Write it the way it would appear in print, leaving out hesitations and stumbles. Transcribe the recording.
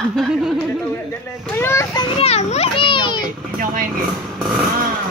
Belum masak dia ni. Minum main ke? Ha.